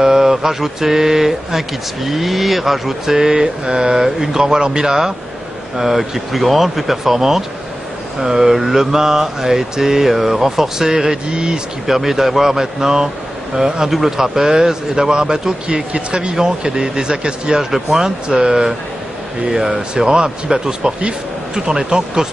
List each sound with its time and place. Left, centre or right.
0.0 s mantra: centre
5.8 s speech: centre
8.2 s mantra: centre
11.8 s mantra: centre
15.9 s a man's voice: right
17.6 s mantra: centre
20.0 s a man's voice: centre
21.5 s mantra: centre